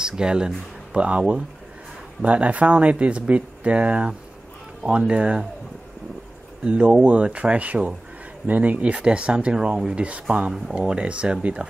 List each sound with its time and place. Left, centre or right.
0.0 s speech: centre
6.6 s speech: right